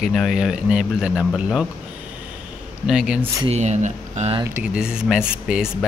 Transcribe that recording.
Okay, now you have enabled the number lock. Now you can see an alt. This is my space bar.